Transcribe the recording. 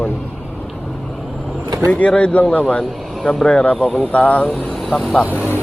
Quickie ride lang naman, Cabrera papuntang Taktak.